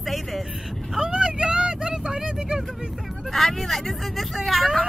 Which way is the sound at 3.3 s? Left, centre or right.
Centre.